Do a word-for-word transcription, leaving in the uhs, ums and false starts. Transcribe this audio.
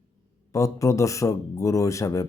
পথ প্রদর্শক গুরু হিসাবে।